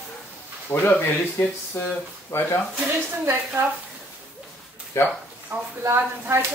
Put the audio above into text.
Oder wer liest jetzt weiter? Die Richtung der Kraft. Ja. Aufgeladenen Teilchen.